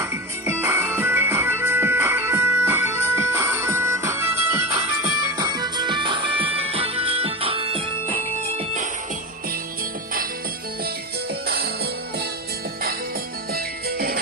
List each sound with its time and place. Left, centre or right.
0.0 s music: centre
11.4 s music: right
13.5 s music: right